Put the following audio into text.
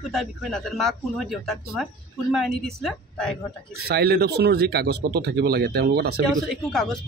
তাৰ বিষয়ে নাজানে, মাক কোন হয়, দেউতাক কোন হয়, কোনোবাই আনি দিছিলে, তাই ঘৰত ৰাখিছে। চাইল্ড এডপশ্যনৰ যি কাগজ পত্ৰ থাকিব লাগে, তেওঁৰ লগত আছে বুলি তেওঁৰ ওচৰত একো কাগজ।